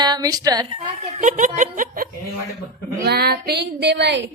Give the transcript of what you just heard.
Mister. વાહ, pink દેવાય.